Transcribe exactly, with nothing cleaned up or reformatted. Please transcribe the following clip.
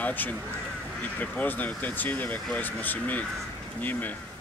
Način i prepoznaju te ciljeve koje smo si mi njime.